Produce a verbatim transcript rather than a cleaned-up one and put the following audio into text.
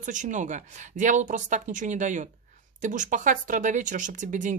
Очень много. Дьявол просто так ничего не дает. Ты будешь пахать с утра до вечера, чтобы тебе деньги.